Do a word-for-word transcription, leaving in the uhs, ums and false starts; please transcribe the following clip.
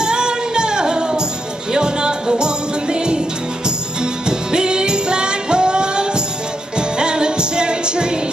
No, you're not the one for me. Big black horse and a cherry tree.